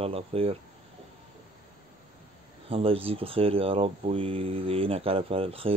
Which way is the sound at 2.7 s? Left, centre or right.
Right.